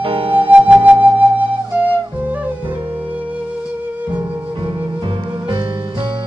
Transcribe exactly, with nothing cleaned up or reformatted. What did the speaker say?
(no speech)